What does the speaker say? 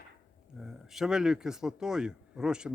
Щавелевою кислотою, розчин.